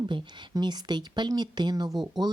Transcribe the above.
Містить пальмітинову,